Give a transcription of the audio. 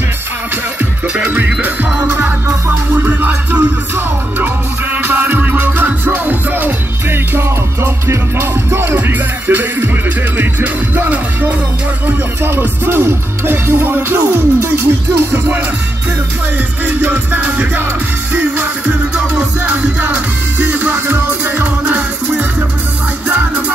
I felt the very best. On the microphone, we be like to your soul. Don't anybody we will control. So stay calm, don't get along. Gonna relax your ladies with a deadly jump. Gonna go to work on your fellas too. Make you wanna do things we do. Cause when I get a players in your town, you gotta keep rocking till the door goes down. You gotta keep rocking all day, all night. We're different like dynamite.